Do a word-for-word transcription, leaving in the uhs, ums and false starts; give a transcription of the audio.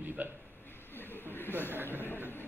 Liban.